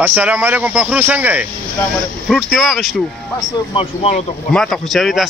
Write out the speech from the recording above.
السلام علیکم فخرو، څنګه یې؟ فروټ دی واغشتو؟ بس ماشومانو ته. ما ته خو چاوي دا.